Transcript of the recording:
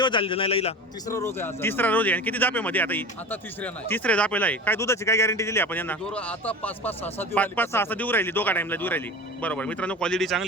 दिवस झाले नाही हिला? तिसरा रोज आहे आज. तिसरा रोज आहे. आणि किती जापेमध्ये आता ही? आता तिसऱ्या नाही. तिसऱ्या जापेला आहे. काय दुधाची काय गॅरंटी दिली आपण यांना? दोर आता 5-5, 6-6 दिवस. 5-5, 6-6 देऊ राहिली, दोघा टाइमला देऊ राहिली. बरोबर. मित्रांनो, क्वालिटी चांगली.